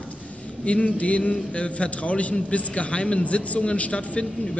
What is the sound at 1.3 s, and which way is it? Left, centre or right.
A man's voice, left.